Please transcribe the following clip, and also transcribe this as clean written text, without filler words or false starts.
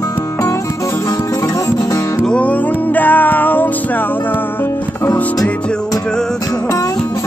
Going down south, I'm gonna stay till winter comes.